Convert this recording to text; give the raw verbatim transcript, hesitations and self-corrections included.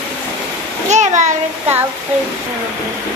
Dia baru kau.